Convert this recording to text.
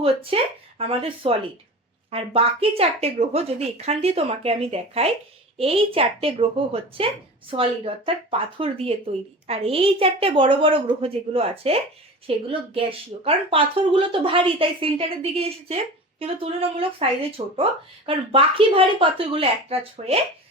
হচ্ছে আমাদের সলিড। আর বাকি চারটে গ্রহ যদি এখান দিয়ে তোমাকে আমি দেখাই, এই চারটে গ্রহ হচ্ছে সলিড, অর্থাৎ পাথর দিয়ে তৈরি। আর এই চারটে বড় বড় গ্রহ যেগুলো আছে সেগুলো গ্যাসীয়, কারণ পাথরগুলো তো ভারী, তাই সেন্টারের দিকে এসেছে, কিন্তু তুলনামূলক সাইজে ছোট, কারণ বাকি ভারী পাথরগুলো অ্যাটাচ হয়ে।